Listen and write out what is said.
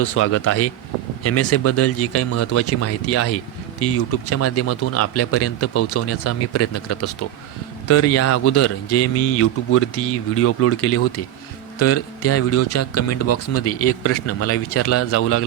स्वागत आहे. MSFबद्दल जी काही महत्त्वाची माहिती आहे ती यूट्यूबच्या माध्यमातून आपल्यापर्यंत पोहोचवण्याचा मी प्रयत्न करत असतो. तर या अगोदर जे मी यूट्यूबवरती व्हिडिओ अपलोड केले होते, तर त्या व्हिडिओच्या कमेंट बॉक्समध्ये एक प्रश्न मला विचारला जाऊ लागला.